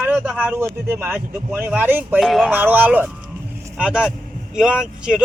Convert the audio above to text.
તો સારું હતું તે મારા સીધું પોણી વાળી પછી ઈવન વાળો આલો. આ તો ઈવન શેઠો.